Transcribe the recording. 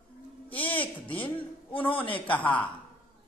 एक दिन उन्होंने कहा।